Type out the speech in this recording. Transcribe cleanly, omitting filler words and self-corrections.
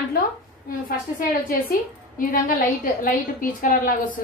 దాంట్లో first side వచ్చేసి ఈ విధంగా light peach colour లాగా వస్తుంది.